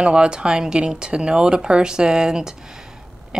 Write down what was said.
A lot of time getting to know the person.